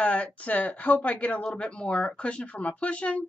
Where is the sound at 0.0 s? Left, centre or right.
Left.